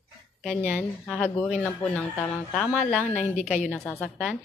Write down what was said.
Ganyan, hahagurin lang po ng tamang-tama lang na hindi kayo nasasaktan.